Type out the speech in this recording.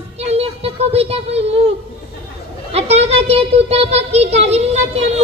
আমি একটা কবিতা কইমু। আতা গাছে তুতা পাখি, ডালিম গাছে।